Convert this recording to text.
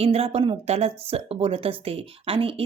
इंद्रा पण मुक्तालाच बोलत असते आणि.